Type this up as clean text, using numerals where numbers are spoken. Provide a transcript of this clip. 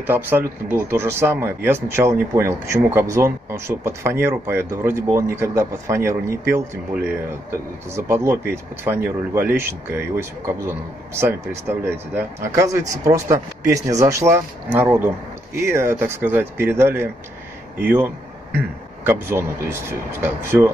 Это абсолютно было то же самое. Я сначала не понял, почему Кобзон, он что, под фанеру поет? Да вроде бы он никогда под фанеру не пел, тем более это западло петь под фанеру Льва Лещенко и Иосиф Кобзон. Сами представляете, да? Оказывается, просто песня зашла народу и, так сказать, передали ее Кобзону. То есть все.